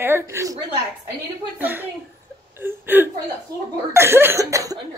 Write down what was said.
Relax. I need to put something in front of that floorboard. Under.